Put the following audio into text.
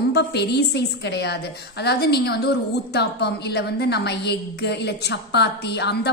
ரொம்ப பெரிய சைஸ் கிடையாது. அதாவது நீங்க வந்து ஒரு ஊத்தாப்பம் இல்ல வந்து நம்ம எக் இல்ல சப்பாத்தி அந்த